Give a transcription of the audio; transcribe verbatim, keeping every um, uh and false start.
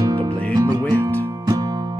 Don't blame the wind.